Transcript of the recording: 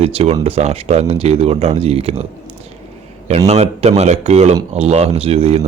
കൊണ്ട് സാഷ്ടാംഗം ചെയ്തുകൊണ്ടാണ് ജീവിക്കുന്നത്. എണ്ണമറ്റ മലക്കുകളും അള്ളാഹുവിന് സുജൂദ് ചെയ്യുന്ന.